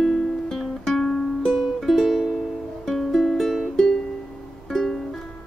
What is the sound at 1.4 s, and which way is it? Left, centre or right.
Music, centre.